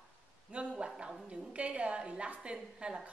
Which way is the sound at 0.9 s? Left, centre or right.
Centre.